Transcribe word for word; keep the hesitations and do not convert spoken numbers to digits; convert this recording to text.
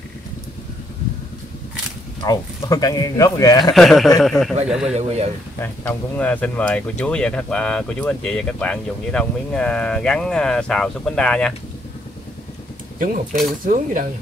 Ồ, cả nghe gốc kìa. Bây giờ bây giờ bây giờ. Thông cũng xin mời cô chú và các bạn, cô chú anh chị và các bạn dùng với Thông miếng gắn xào súp bánh đa nha. Trứng hột tiêu sướng chứ đâu.